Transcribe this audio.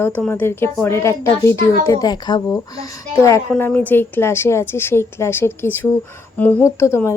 তোমাদেরকে পরের একটা ভিডিওতে দেখাবো। তো এখন আমি যেই ক্লাসে আছি সেই ক্লাসের কিছু মুহূর্ত তোমাদের।